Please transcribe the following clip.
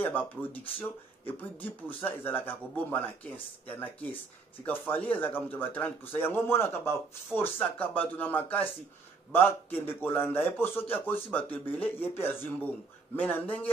Ya baproduction, et puis 10% ezalaka ya kobomba na caisse. Sika Fally ezalaka moto ya ba 30%. Yango omonaka baforsaka bato na makasi bakende kolanda ye, mpo soki akosi bato ebele, ye mpe azwi mbongo. Me na ndenge.